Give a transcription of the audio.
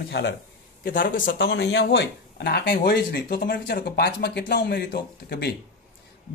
ખ્યાલ આવે કે ધારો કે 57 અહીંયા હોય અને આ કંઈ હોય જ નહીં, તો તમારે વિચારો કે 5માં કેટલા ઉમેરી તો કે 2.